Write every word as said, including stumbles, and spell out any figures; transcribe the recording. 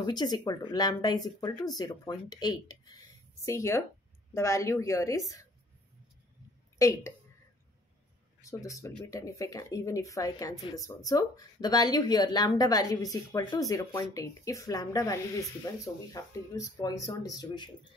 Which is equal to lambda is equal to zero point eight. See here, the value here is eight. So this will be ten if I can, even if I cancel this one. So the value here, lambda value is equal to zero point eight. If lambda value is given, so we have to use Poisson distribution.